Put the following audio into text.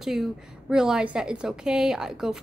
To realize that it's okay. I go.